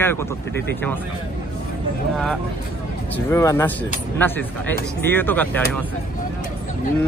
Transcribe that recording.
合うことって出てきますか？いや、自分はなしです。なしですか？理由とかってあります？